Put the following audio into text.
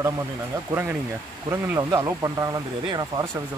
இடம் பார்த்தீங்கன்னா குரங்கணிங்க. குரங்கணியில் வந்து அலோவ் பண்ணுறாங்களான்னு தெரியாது. ஏன்னா ஃபாரஸ்ட் ஆஃபீஸர்.